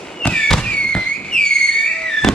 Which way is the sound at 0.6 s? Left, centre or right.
Left.